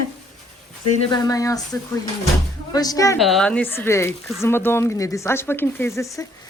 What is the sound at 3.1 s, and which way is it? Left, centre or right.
A woman's voice, centre.